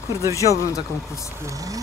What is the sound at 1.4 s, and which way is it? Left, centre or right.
Speech, right.